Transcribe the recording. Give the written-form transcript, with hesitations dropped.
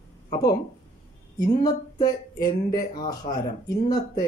അപ്പം ഇന്നത്തെ എന്റെ ആഹാരം, ഇന്നത്തെ